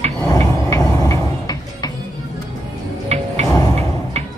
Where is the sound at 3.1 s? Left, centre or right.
Right.